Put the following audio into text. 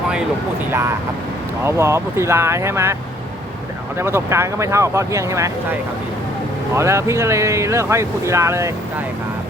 ห้อยหลวงปู่ศิลาครับ อ๋อหมอปุศิลาใช่ไหมอ๋อแต่ประสบการณ์ก็ไม่เท่ากับพ่อเที่ยงใช่ไหม ใช่ครับพี่ อ๋อแล้วพี่ก็เลยเลิกห้อยปุศิลาเลย ใช่ครับ